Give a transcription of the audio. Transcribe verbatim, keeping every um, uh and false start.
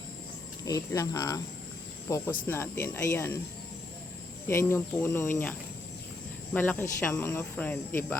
Wait lang ha. Focus natin. Ayan. Yan yung puno niya. Malaki siya, mga friend, 'di ba?